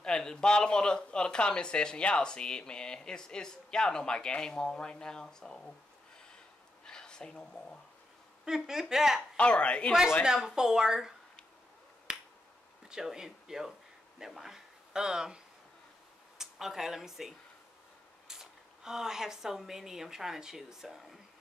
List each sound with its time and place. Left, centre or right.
0.0 s speech: centre
6.9 s a woman's voice: centre
8.5 s speech: centre
9.4 s speech: centre
10.2 s speech: centre
12.1 s finger snapping: centre
12.8 s speech: centre
18.3 s a woman's voice: centre